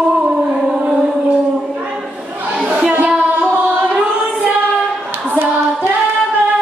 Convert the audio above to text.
Я молюся за тебе.